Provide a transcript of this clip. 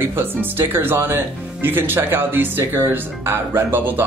Put some stickers on it. You can check out these stickers at redbubble.